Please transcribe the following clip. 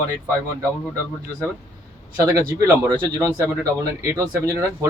1851444407। সাথে একটা জিপি নম্বর রয়েছে 01729981709।